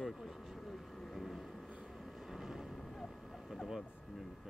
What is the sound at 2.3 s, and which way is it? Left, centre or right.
Vehicle, centre.